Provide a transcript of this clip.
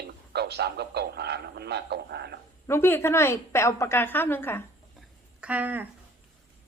93กับ95เนาะมันมา95เนาะ หลวงพี่ข้าหน่อยไปเอาปากกาข้าวนึงค่ะ ค่ะ